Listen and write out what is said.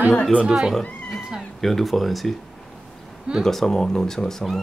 You want to do for her? You want to do for her and see? Then got some more. No, this one got some more.